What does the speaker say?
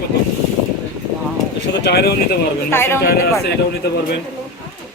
এর সাথে টায়রাও নিতে পারবেন। টায়রাও নিতে পারবেন। টায়রা আছে, এটাও নিতে পারবেন।